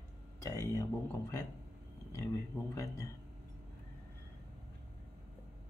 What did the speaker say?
Chạy 4 con phét, 4 phét nha.